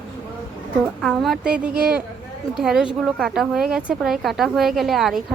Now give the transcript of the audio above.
তো আমার তো এদিকে ঢেঁড়সগুলো কাটা হয়ে গেছে, প্রায় কাটা হয়ে গেলে আর এখানে।